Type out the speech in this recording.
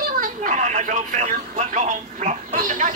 Come on, my fellow failures, let's go home.